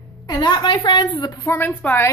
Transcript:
And that, my friends, is a performance by